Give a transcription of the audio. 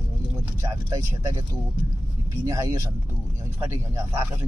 因为你家里带钱带的多，你比你还有什么多，要派点洋洋啥个是。